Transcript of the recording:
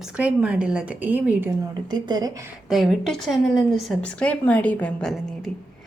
Subscribe ಮಾಡಿಲ್ಲದೆ ಈ video ನೋಡುತ್ತಿದ್ದರೆ ದಯವಿಟ್ಟು ಚಾನಲನ್ನು ಸಬ್ಸ್ಕ್ರೈಬ್ ಮಾಡಿ ಬೆಂಬಲ ನೀಡಿ.